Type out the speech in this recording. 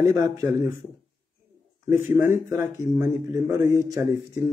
Ale b'a piyalen de fɔ. Mais finmani taara k'i manipuler. N b'a dɔn i ye cale fitinin.